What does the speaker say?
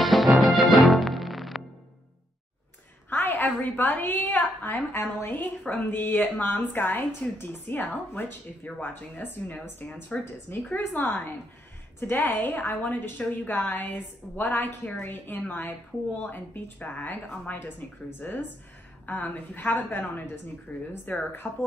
Hi everybody, I'm Emily from the Mom's Guide to DCL, which if you're watching this, you know stands for Disney Cruise Line. Today, I wanted to show you guys what I carry in my pool and beach bag on my Disney cruises. If you haven't been on a Disney cruise, there are a couple